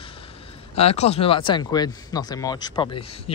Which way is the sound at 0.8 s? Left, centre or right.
Left.